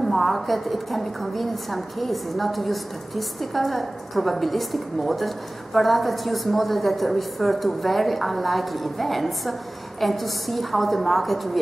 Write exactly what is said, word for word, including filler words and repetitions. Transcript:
Market, it can be convenient in some cases not to use statistical, probabilistic models, but rather to use models that refer to very unlikely events and to see how the market reacts.